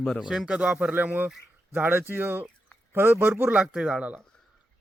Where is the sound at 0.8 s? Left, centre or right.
Right.